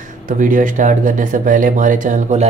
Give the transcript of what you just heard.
तो video start करने से पहले हमारे चैनल को